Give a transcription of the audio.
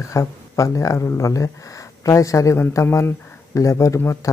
দেখা পালে আৰু ল'লে। প্ৰায় 4 ঘণ্টামান লেবাৰ ৰুমত।